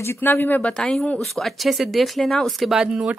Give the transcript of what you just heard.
जितना भी मैं बताई हूँ उसको अच्छे से देख लेना, उसके बाद नोट।